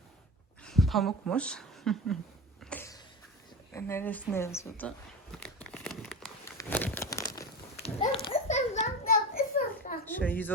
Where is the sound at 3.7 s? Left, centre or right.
Centre.